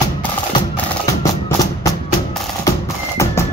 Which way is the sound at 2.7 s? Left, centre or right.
Centre.